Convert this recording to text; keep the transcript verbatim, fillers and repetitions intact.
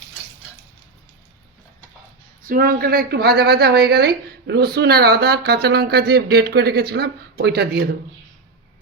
শুকনো লঙ্কাটা একটু ভাজা ভাজা হয়ে গেলেই রসুন আর আদা আর কাঁচা লঙ্কা যে গ্রেট করে রেখেছিলাম ওইটা দিয়ে দেবো।